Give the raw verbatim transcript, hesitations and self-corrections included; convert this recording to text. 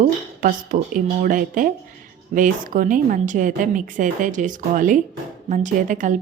పసుపు ఈ మూడు అయితే వేసుకొని మంచిగా అయితే మిక్స్ అయితే చేసుకోవాలి. మంచిగా అయితే కలిపి.